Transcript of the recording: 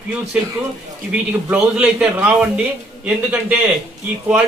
Pure silk. వీటికి బ్లౌజులు అయితే రావండి, ఎందుకంటే ఈ క్వాలిటీ.